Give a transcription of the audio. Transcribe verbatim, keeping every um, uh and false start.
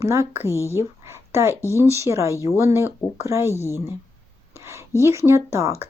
На Київ та інші райони України. Їхня тактика.